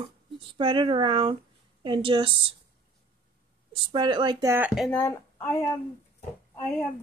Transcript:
Spread it around and just spread it like that. And then I have.